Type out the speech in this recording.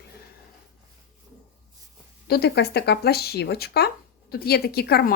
Тут якась така плащівочка. Тут є такі кармани.